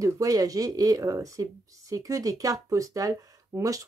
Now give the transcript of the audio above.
De voyager et c'est que des cartes postales. Moi, je trouve